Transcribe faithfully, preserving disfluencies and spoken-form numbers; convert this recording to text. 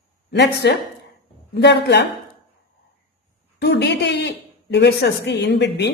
Next இந்த இடத்துல two DTE டிவைசஸ்க்கு in between.